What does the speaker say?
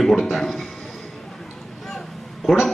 கொடுத்தான்.